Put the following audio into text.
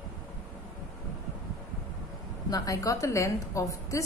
Now I got the length of this